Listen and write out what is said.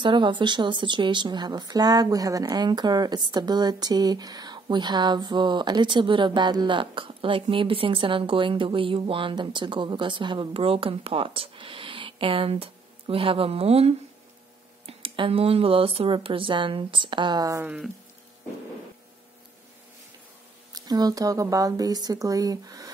Sort of official situation. We have a flag, we have an anchor, it's stability. We have a little bit of bad luck, like maybe things are not going the way you want them to go, because we have a broken pot. And we have a moon, and moon will also represent, we'll talk about basically